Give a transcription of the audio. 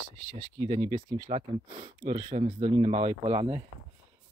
Ścieżki idę niebieskim szlakiem. Ruszyłem z Doliny Małej Polany.